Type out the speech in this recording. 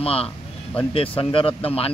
Bhante संघरत्न.